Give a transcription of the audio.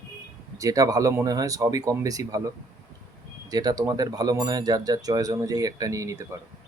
যেটা ভালো মনে হয়, সবই কম বেশি ভালো, যেটা তোমাদের ভালো মনে হয় যার যার চয়েস অনুযায়ী একটা নিয়ে নিতে পারো।